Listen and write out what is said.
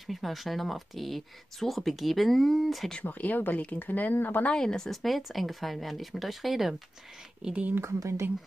Ich mich mal schnell nochmal auf die Suche begeben. Das hätte ich mir auch eher überlegen können. Aber nein, es ist mir jetzt eingefallen, während ich mit euch rede. Ideen kommen beim Denken.